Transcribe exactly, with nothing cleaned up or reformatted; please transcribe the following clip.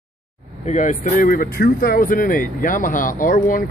Hey guys, today we have a two thousand eight Yamaha R one.